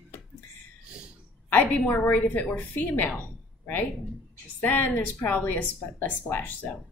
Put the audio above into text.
I'd be more worried if it were female, right? Because then there's probably a splash zone.